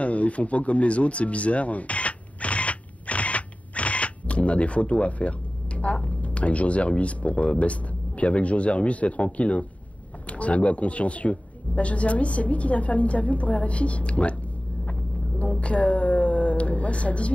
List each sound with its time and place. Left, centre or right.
0.0 s speech: left
14.9 s vehicle: left
15.6 s a sound: left